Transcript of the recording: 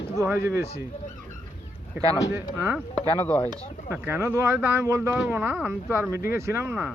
দেওয়া হয়েছে বেশি। কেন? হ্যাঁ, কেন দেওয়া হয়েছে? না, কেন দেওয়া হয়েছে তা আমি বলতে পারবো না, আমি তো আর মিটিংয়ে ছিলাম না।